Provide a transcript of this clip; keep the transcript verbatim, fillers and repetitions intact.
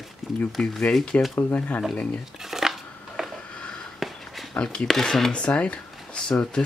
You be very careful when handling it. I'll keep this on the side. So this